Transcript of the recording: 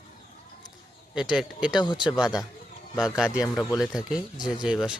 এটা হচ্ছে বাদা বা গাদি আমরা বলে থাকি, যে যে ভাষায়।